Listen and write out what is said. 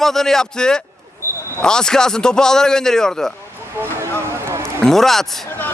Yaptı. Az kalsın topu ağlara gönderiyordu. Murat.